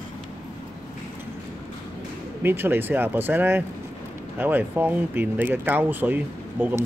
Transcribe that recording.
搣出嚟40% 咧，係因為方便你嘅膠水冇咁。